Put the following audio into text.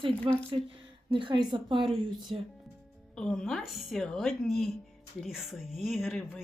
20 нехай запарюються. У нас сьогодні лісові гриби.